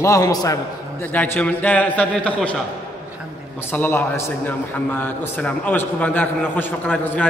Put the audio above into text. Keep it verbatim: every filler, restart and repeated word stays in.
اللهم صل. دايتش من دا أستاذ تخوشا. وصلى الله على سيدنا محمد والسلام. أول قربان ذاك من خوش فقرات. رزقان.